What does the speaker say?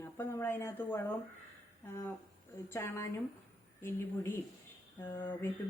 അപ്പം നമ്മളതിനകത്ത് വളവും ചാണാനും എല്ലുപൊടിയും വേപ്പ്.